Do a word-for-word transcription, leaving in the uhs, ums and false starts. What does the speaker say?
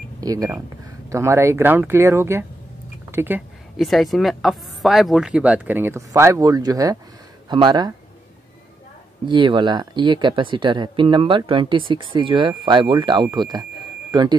ये ग्राउंड। तो हमारा ये ग्राउंड क्लियर हो गया, ठीक है। इस आईसी में अब फाइव वोल्ट की बात करेंगे तो फाइव वोल्ट जो है हमारा ये वाला, ये कैपेसिटर है, pin number twenty six से जो है five volt out होता है। ट्वेंटी।